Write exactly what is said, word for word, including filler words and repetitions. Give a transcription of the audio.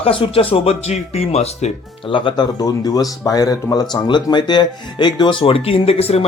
बकासूरच्या सोबत जी टीम असते, लगातार दोन दिवस बाहेर आहे, तुम्हाला चांगलंच माहिती आहे. एक दिवस वडकी हिंद केसरी.